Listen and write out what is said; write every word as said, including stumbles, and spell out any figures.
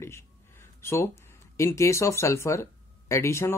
So in case of sulfur, addition of